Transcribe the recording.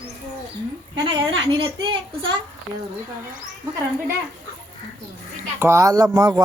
కానీ కదా నేను ఎత్తి కూసో మాకు రెండు బిడ్డ. కాళ్ళమ్మ.